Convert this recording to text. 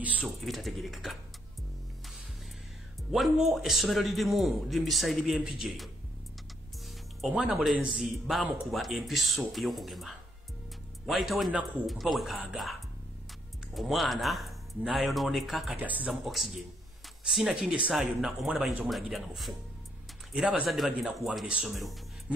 Ebiso ebitategerekeka. Waliwo essomero lirimu liri mu bisayiri by'Empigi eyo. Omwana mulenzi baamukuba empiso ey'okugema, wayitawo ennaku mpawe kaaga, omwana n'ayonooneka, kati asiza mu oxygen. Sina kindi essaawa yonna omwana bayinza omulagira nga mufu, era abazadde bagenda kuwaabira essomero.